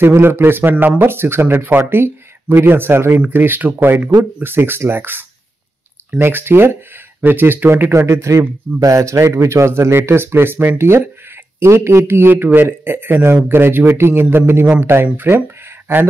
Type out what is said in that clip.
Similar placement number 640, median salary increased to quite good 6 lakhs. Next year, which is 2023 batch, right, which was the latest placement year, 888 were graduating in the minimum time frame, and